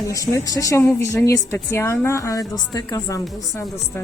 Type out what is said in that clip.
Krzysio mówi, że niespecjalna, ale do steka z angusa.